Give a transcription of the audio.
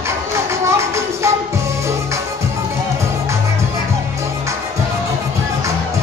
Lagi cantik.